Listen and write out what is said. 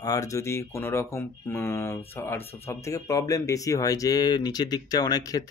আর যদি কোনো রকম আর সবথেকে প্রবলেম বেশি হয় যে নিচের দিকটা অনেক ক্ষেত্রে।